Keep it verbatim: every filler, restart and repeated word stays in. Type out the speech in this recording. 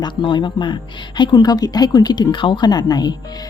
รักน้อยมากๆ ให้คุณเขาให้คุณคิดถึงเขาขนาดไหน